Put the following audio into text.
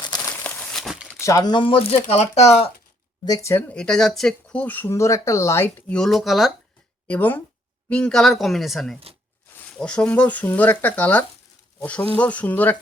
4 নম্বর যে কালারটা দেখছেন, এটা যাচ্ছে খুব সুন্দর একটা light yellow colour এবং পিঙ্ক কালার কম্বিনেশানে। অসম্ভব সুন্দর একটা কালার, অসম্ভব সুন্দর একটা।